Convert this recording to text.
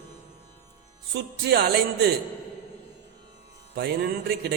சுற்றி அலைந்து பயனின்றி.